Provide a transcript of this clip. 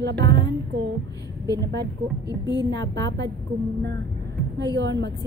Labahan ko, ibinababad ko muna. Ngayon,